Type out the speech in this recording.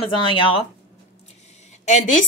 Amazon, y'all. And this